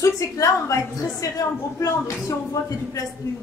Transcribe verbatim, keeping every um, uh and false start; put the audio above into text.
Truc, c'est que là, on va être très serré en gros plan, donc si on voit qu'il y a du plastique,